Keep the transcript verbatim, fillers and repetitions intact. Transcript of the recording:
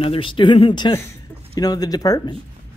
Another student to, you know, the department.